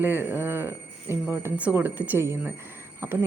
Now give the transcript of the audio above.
Importance കൊടുത്ത് ചെയ്യുന്നത്. അപ്പം.